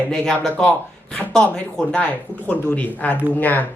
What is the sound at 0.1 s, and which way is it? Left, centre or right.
A woman's voice, centre.